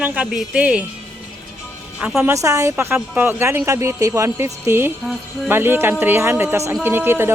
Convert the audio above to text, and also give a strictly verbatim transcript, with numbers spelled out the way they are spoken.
Ng Cavite. Ang pamasahe pa, pa galing Cavite, one fifty, balikan three hundred. Tapos ang kinikita daw